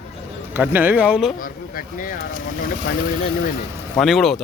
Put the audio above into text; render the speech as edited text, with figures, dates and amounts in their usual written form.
కట్టినా ఇవి ఆవులు? కట్టినాయి, 6 వందలు ఉండి పని పోయినా, అన్ని పోయినాయి. పని కూడా అవుతా.